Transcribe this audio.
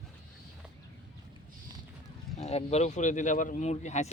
একবার উপরে দিলে আবার মুরগি হাসি।